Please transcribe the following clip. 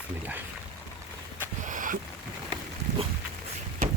Nila.